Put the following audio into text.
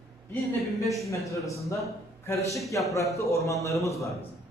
1000 ile 1500 metre arasında karışık yapraklı ormanlarımız var bizim.